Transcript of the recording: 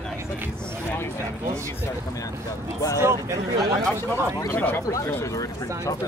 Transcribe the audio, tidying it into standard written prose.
90s. The movies started coming out in 2001. I'm caught up. I mean, Chopper's already pretty.